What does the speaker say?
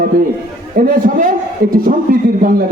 হবে। এদেশ হবে একটি সম্প্রীতির বাংলাদেশ।